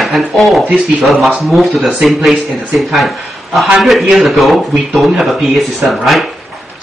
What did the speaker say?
And all of these people must move to the same place at the same time. 100 years ago, we don't have a PA system, right?